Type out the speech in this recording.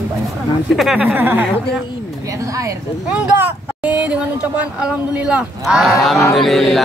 Nanti Di atas air. Enggak. Ini dengan ucapan alhamdulillah. Alhamdulillah.